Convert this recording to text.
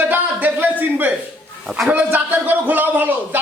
এটা দেখলে চিনবে। আসলে জাতের গরু খোলাও ভালো।